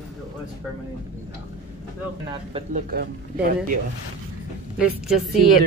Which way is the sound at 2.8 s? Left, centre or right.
Right.